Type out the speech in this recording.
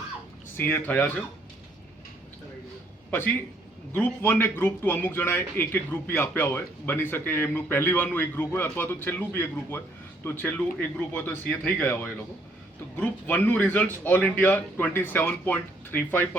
CA થયા છે. પછી ગ્રુપ 1 ને ગ્રુપ 2, અમુક જણાએ એક એક ગ્રુપ બી આપ્યા હોય, બની શકે એમનું પહેલી વારનું એક ગ્રુપ હોય અથવા તો છેલ્લું બી એક ગ્રુપ હોય, તો છેલ્લું એક ગ્રુપ હોય તો સીએ થઈ ગયા હોય એ લોકો. તો ગ્રુપ 1નું result all India 27.35.